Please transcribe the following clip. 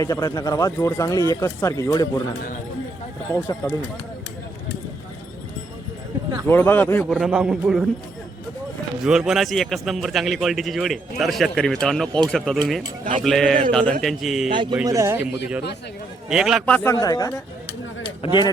द्यायचा प्रयत्न करावा. जोड चांगली, एकच सारखी जोड आहे पूर्ण. तर पाहू शकता तुम्ही, जोड बघा तुम्ही पूर्ण मागून पुढून. जोड पण अशी एकच नंबर चांगली क्वालिटीची जोड आहे. तर शेतकरी मित्रांनो, पाहू शकता तुम्ही, आपले दादा त्यांची बैलजोडीची किंमत विचारू. 1,05,000 सांगताय का? घेण्या?